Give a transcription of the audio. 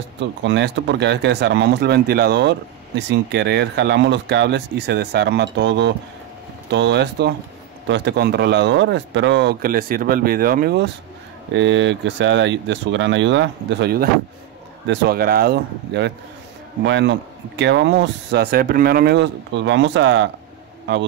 Con esto, porque a veces que desarmamos el ventilador y sin querer jalamos los cables y se desarma todo esto, todo este controlador. Espero que les sirva el video, amigos, que sea de su gran ayuda, de su ayuda, de su agrado, ya ven. Bueno, ¿qué vamos a hacer primero, amigos? Pues vamos a